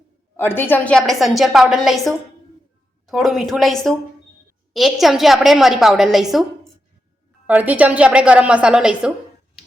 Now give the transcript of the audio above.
અડધી ચમચી આપણે સંચર પાવડર લઈશું, થોડું મીઠું લઈશું, 1 ચમચી આપણે મરી પાવડર લઈશું, અડધી ચમચી આપણે ગરમ મસાલો લઈશું.